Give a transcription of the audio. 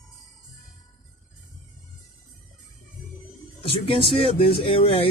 As you can see, this area